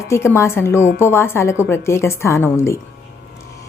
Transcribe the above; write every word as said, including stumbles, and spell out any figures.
కార్తీక మాసంలో ఉపవాసాలకు ప్రత్యేక స్థానం ఉంది.